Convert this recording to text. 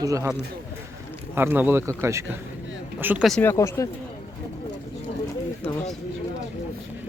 Дуже гарна. Гарна велика качка. А що така сім'я коштує?